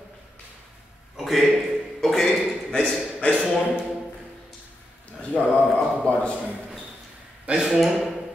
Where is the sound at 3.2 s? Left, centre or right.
Left.